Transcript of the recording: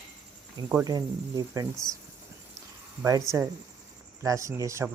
ఇంకోటి ఏంటి ఫ్రెండ్స్, బయట సైడ్ ప్లాస్టింగ్ చేసేటప్పుడు.